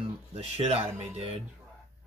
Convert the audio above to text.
The shit out of me, dude.